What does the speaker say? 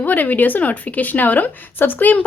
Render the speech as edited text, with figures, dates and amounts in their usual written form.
ஒவ்வொரு வீடியோஸும் நோட்டிஃபிகேஷனாக வரும். சப்ஸ்கிரைப்.